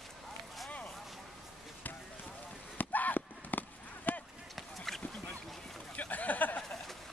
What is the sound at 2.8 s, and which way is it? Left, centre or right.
Clip-clop, left.